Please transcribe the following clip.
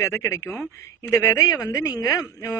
விதை கிடைக்கும். இந்த விதையை வந்து நீங்க